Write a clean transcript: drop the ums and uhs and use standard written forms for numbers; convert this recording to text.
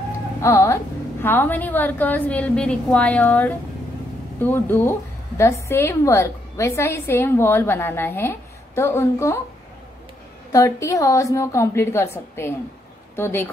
और how many workers will be required to do the same work, वैसा ही same wall बनाना है तो उनको 30 आवर्स में वो कंप्लीट कर सकते हैं। तो देखो।